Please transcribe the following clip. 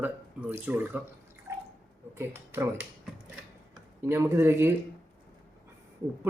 ഒഴിച്ചു കൊടുക്കാം. ഓക്കെ, ഇത്ര മതി. ഇനി നമുക്കിതിലേക്ക് ഉപ്പ്.